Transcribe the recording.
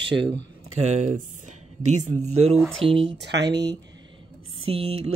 Shoe, because these little teeny tiny seed